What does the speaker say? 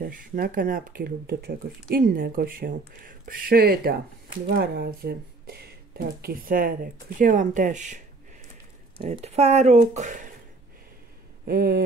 Też na kanapki lub do czegoś innego się przyda. Dwa razy taki serek. Wzięłam też twaróg.